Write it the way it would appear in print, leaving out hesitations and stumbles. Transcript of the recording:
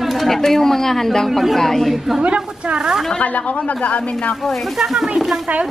Ito yung mga handang pagkain. Walang kutsara. Akala ko nga mag-aamin na ako eh. Magkakamay lang tayo.